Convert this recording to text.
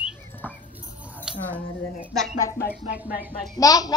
Back back back back back back. Back.